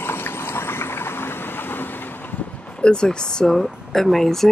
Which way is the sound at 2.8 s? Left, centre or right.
Centre.